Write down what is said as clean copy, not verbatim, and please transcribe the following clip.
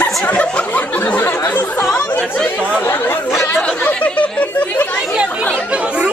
That's a song.